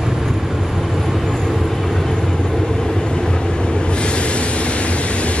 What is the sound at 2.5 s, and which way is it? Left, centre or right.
Train, centre.